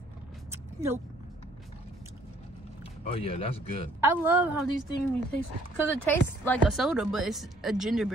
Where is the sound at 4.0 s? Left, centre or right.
Centre.